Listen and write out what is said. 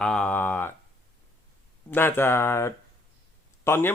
น่าจะ ตอนนี้